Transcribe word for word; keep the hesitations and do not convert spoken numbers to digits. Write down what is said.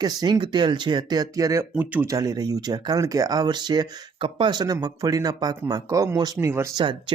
કે સિંગ તેલ છે તે અત્યારે ઊંચું ચાલી રહ્યું છે, કારણ કે આ વર્ષે કપાસ અને મગફળીના પાકમાં કમોસમી વરસાદ.